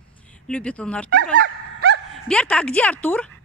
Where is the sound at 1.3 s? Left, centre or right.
Right.